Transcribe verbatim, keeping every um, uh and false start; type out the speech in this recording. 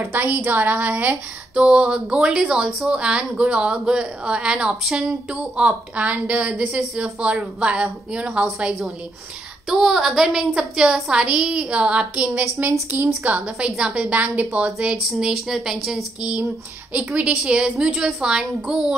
बढ़ता ही जा रहा है। तो gold is also an good an option to opt and this is for you know housewives only. तो अगर मैं इन सब सारी आपके इन्वेस्टमेंट स्कीम्स का, अगर for example bank deposits, national pension scheme, equity shares, mutual fund, gold।